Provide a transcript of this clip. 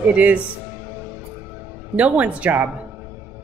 It is no one's job.